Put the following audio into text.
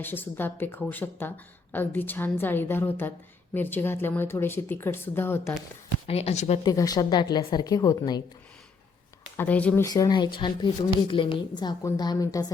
असे सुद्धा आप्पे खाऊ शकता. अगदी छान जाळीदार होतात. मिरची घातल्यामुळे थोडेसे तिखटसुद्धा होतात आणि अजिबात ते घशात दाटल्यासारखे होत नाहीत. आता हे जे मिश्रण आहे छान फेटून घेतले मी झाकून 10 मिनिटासाठी.